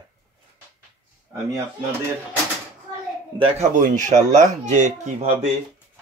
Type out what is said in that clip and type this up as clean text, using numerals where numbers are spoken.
আমি আপনাদের দেখাবো ইনশাল্লাহ যে কিভাবে।